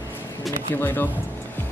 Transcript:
Manipulator.